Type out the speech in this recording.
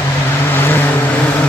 (no speech)